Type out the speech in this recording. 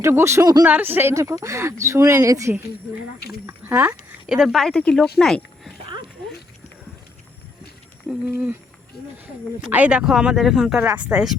যেটুকু শোনার সেইটুকু শুনে নিয়েছি। হ্যাঁ, এদের বাড়িতে কি লোক নাই? এই দেখো আমাদের এখানকার রাস্তা।